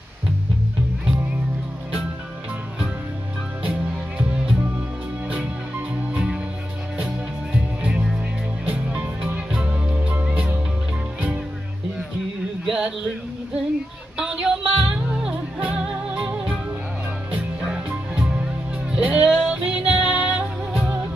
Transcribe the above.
If you've got leaving on your mind, tell me now.